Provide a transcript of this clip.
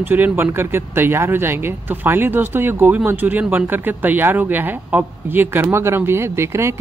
Manchurian बनकर के तैयार हो जाएंगे। तो फाइनली दोस्तों ये गोभी मंचूरियन बनकर के तैयार हो गया है। अब ये गर्मा गर्म भी है, देख रहे हैं।